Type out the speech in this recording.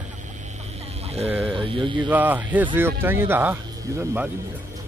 여기가 해수욕장이다, 이런 말입니다.